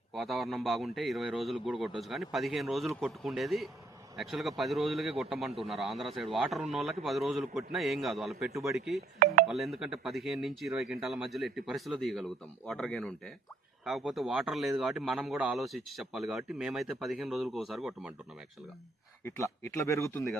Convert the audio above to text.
వాతావరణం బాగుంటే 20 రోజులకు కూడా కొట్టవచ్చు. కానీ 15 రోజులు కొట్టుకుండేది యాక్చువల్గా 10 రోజులకే కొట్టమంటున్నారు ఆంధ్ర సైడ్. వాటర్ ఉన్న వాళ్ళకి 10 రోజులు కొట్టినా ఏం కాదు, వాళ్ళ పెట్టుబడికి వాళ్ళు. ఎందుకంటే 15 నుంచి 20 క్వింటాల మధ్యలో ఎట్టి పరిస్థితుల్లో తీయగలుగుతాం వాటర్ గేన్ ఉంటే. కాకపోతే వాటర్ లేదు కాబట్టి మనం కూడా ఆలోచించి చెప్పాలి కాబట్టి మేమైతే 15 రోజులకు ఒకసారి కొట్టమంటున్నాం యాక్చువల్గా. ఇట్లా ఇట్లా పెరుగుతుంది కదా.